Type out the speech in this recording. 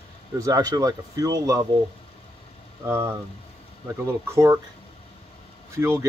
There's actually like a fuel level, like a little cork fuel